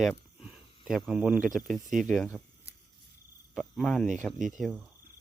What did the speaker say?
แถบข้างบนก็จะเป็นสีเหลืองครับ ประมาณนี้ครับ detail.